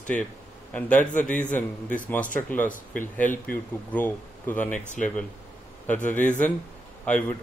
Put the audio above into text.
Step, and that's the reason this masterclass will help you to grow to the next level. That's the reason I would